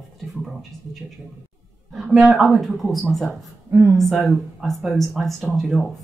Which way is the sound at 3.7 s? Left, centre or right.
Right.